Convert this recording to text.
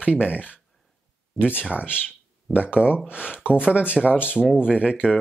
primaire du tirage. D'accord? Quand vous faites un tirage, souvent vous verrez que